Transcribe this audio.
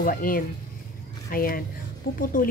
Ayan. Puputulin.